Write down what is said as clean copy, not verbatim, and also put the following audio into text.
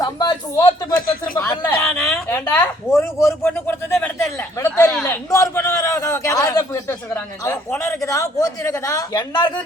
சம்பாரிச்சு ஓத்து பெத்து வச்சிருப்ப பிள்ளை. அதானே. ஏண்டா? ஒரு பொண்ணு கொடுத்ததே விட தெரியல. விட தெரியல. இன்னொரு பொண்ணு வேற கேக்குறாங்க. ஆத பெத்து வச்சிருக்காங்க. அவ குணம் இருக்குதா, கோத்தி இருக்குதா? என்ன இருக்குது?